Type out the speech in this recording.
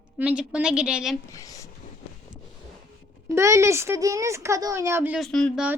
Hemencik buna girelim. Böyle istediğiniz kadar oynayabiliyorsunuz. Daha.